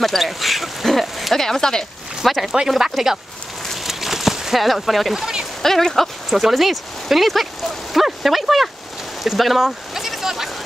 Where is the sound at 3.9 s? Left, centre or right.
Centre.